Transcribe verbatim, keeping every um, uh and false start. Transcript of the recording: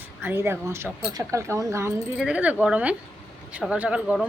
আর এই দেখো সকাল সকাল কেমন ঘাম দিয়েছে দেখেছো গরমে, সকাল সকাল গরম।